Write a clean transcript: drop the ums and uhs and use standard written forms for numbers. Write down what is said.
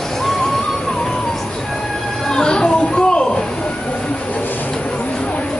Mama Coco!